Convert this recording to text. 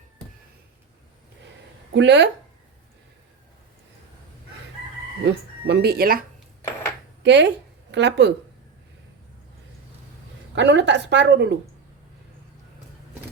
Gula. Ambil je lah. Okey, kelapa. Kak Noh letak separuh dulu.